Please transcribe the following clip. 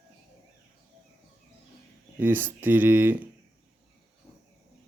স্ত্রী।